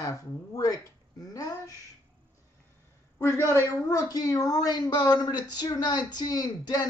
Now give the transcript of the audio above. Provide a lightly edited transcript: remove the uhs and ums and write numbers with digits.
Rick Nash. We've got a rookie rainbow number to 219, Dennis.